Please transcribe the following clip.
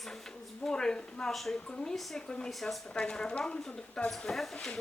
Збори нашої комісії, комісія з питань регламенту, депутатської етики,